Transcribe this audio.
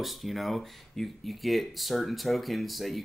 You know, you get certain tokens that you